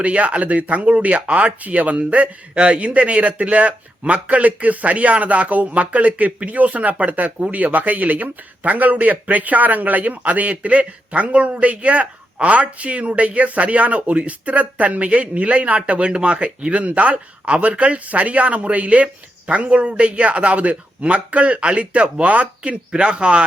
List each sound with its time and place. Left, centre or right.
0.0 s speech: right